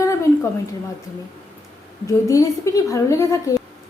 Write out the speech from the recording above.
জানাবেন কমেন্টের মাধ্যমে। যদি রেসিপিটি ভালো লেগে থাকে।